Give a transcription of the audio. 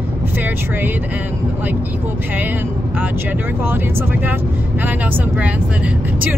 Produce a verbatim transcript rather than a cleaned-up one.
fair trade and like equal pay and uh, gender equality and stuff like that. And I know some brands that do